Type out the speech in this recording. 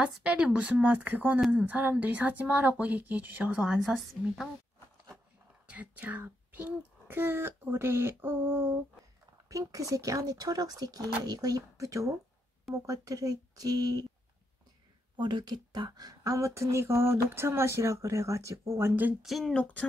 라즈베리 무슨 맛 그거는 사람들이 사지 마라고 얘기해 주셔서 안 샀습니다. 자자, 핑크 오레오. 핑크색이 안에 초록색이에요. 이거 이쁘죠? 뭐가 들어있지? 모르겠다. 아무튼 이거 녹차 맛이라 그래가지고 완전 찐 녹차.